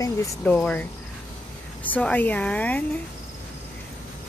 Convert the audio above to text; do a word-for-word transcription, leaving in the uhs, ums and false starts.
This door. So, ayan.